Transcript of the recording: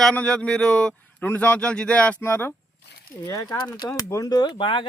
కారణం చేత మీరు 2 సంవత్సరాలు ఇదే వేస్తున్నారు? ఏ కారణంతో బొండు బాగా.